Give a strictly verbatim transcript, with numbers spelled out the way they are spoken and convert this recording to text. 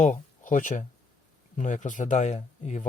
Хоче, ну, як розглядає і.